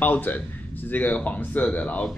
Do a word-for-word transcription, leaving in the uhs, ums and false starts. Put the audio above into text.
抱枕是这个黄色的，然后。